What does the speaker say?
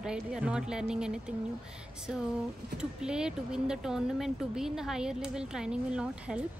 Right? We are not learning anything new. So to play, to win the tournament, to be in the higher level, training will not help.